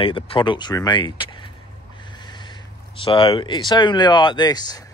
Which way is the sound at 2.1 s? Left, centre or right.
Centre.